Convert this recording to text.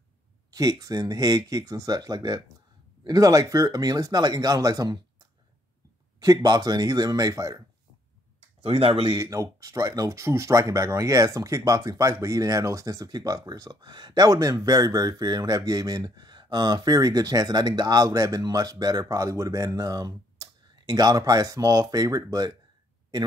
kicks and head kicks and such like that. It's not like Fury, I mean, it's not like Ngannou was like some kickboxer or anything. He's an MMA fighter. So he's not really no true striking background. He had some kickboxing fights, but he didn't have no extensive kickboxing career. So that would have been very, very fair and would have given Fury a good chance. And I think the odds would have been much better. Probably would have been Ngannou probably a small favorite, but in